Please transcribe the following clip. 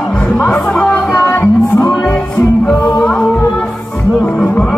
Maaso go gali nsuula ekigo.